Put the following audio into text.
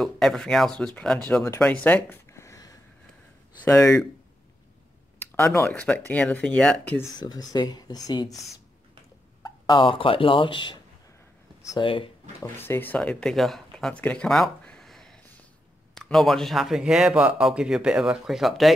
Everything else was planted on the 26th. So I'm not expecting anything yet because obviously the seeds are quite large. So obviously slightly bigger plant's going to come out. Not much is happening here, but I'll give you a bit of a quick update.